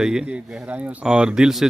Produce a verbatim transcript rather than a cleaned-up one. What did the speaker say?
दिल की गहराइयों से। और दिल से।